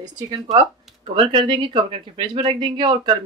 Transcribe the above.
इस चिकन को आप कवर कर देंगे, कवर करके फ्रिज में रख देंगे और कल।